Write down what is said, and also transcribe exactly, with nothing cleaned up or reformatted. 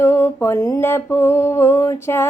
పొన్న పువ్వు.